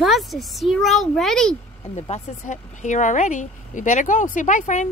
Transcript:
Bus is here already. And the bus is here already. We better go. Say bye, friends.